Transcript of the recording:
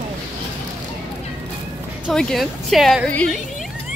So we get cherry.